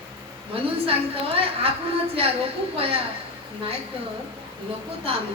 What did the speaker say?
म्हणून सांगतोय, आपणच या रोखू पया, नाहीतर लोक.